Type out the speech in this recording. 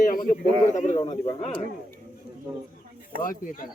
আমাকে ফোন করে তারপরে রওনা দিবা। হ্যাঁ।